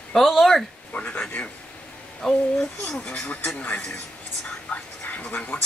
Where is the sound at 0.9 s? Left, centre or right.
Left.